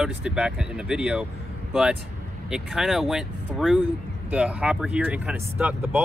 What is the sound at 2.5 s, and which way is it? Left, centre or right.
Speech, centre.